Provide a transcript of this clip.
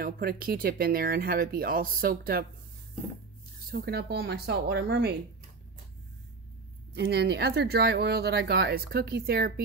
Put a Q-tip in there and have it be all soaked up, soaking up all my saltwater mermaid. And then the other dry oil that I got is Cookie Therapy.